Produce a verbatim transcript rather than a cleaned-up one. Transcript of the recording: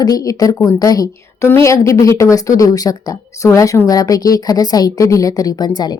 अगदी इतर कोणताही तुम्ही अगदी भेटवस्तू देऊ शकता. सोळा शृंगारापैकी एखादं साहित्य दिलं तरी पण चालेल.